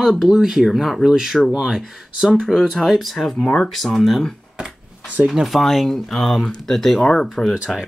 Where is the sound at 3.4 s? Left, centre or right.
Left.